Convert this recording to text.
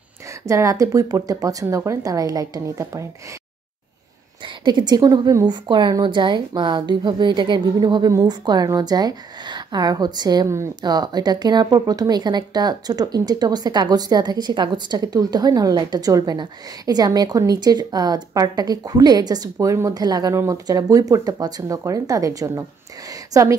যারা রাতে বই পড়তে পছন্দ করেন তারা এই লাইটটা নিতে পারেন। এটাকে যে কোনোভাবে মুভ করানো যায়, দুইভাবে এটাকে বিভিন্নভাবে মুভ করানো যায়। আর হচ্ছে এটা কেনার পর প্রথমে এখানে একটা ছোট ইনটেক্ট অবস্থায় কাগজ দেওয়া থাকে, সেই কাগজটাকে তুলতে হয়, নাহলে লাইটটা জ্বলবে না। এই যে আমি এখন নিচের পার্টটাকে খুলে জাস্ট বইয়ের মধ্যে লাগানোর মতো, যারা বই পড়তে পছন্দ করেন তাদের জন্য। সো আমি